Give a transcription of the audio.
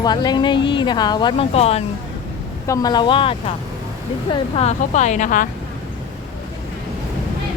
วัดเล่งเน่ยยี่นะคะ วัดมังกร กมลวาสค่ะดิเคยพาเข้าไปนะคะ